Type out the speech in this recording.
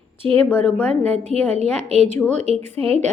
જે બરોબર નથી હલ્યા. એ જો એક સાઈડ.